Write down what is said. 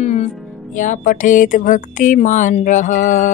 या पठेत भक्तिमान् रः।